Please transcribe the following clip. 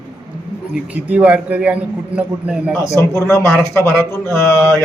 आणि किती वारकरी आणि कुठनं कुठनं येणार? संपूर्ण महाराष्ट्रभरातून.